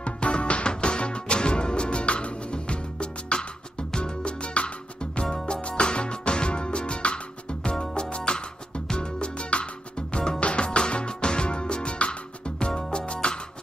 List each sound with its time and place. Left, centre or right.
0.0 s music: left
5.2 s music: left